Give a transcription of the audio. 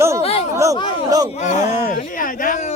ลง ลง ลง เออ เนี่ยยัง